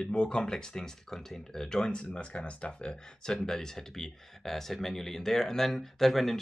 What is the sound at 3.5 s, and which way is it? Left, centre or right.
Speech, centre.